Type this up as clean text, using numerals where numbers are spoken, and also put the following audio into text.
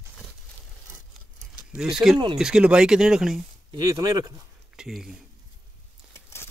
इसकी लंबाई कितनी रखनी है? ये इतना ही रखना। ठीक है।